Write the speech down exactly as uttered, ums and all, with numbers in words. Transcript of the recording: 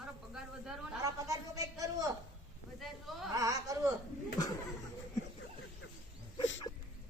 મારો પગાર વધારો ને. તારા પગાર નું કઈક કરવું. વધારજો. હા હા કરવું.